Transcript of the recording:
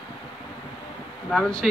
And I haven't seen.